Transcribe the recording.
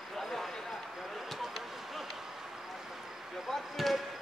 Yaparsın.